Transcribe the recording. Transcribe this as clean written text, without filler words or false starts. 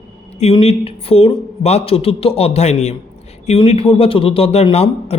Unit 4 বা চতুর্থ অধ্যায় নিয়ে। ইউনিট 4 বা চতুর্থ অধ্যায়ের নাম।